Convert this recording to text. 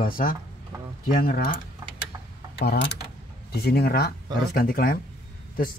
Basah, dia ngerak parah. Di sini ngerak, harus ganti klem. Terus.